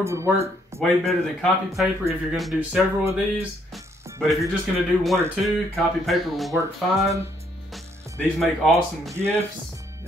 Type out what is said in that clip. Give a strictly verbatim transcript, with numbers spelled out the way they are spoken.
Would work way better than copy paper if you're gonna do several of these. But if you're just gonna do one or two, copy paper will work fine. These make awesome gifts.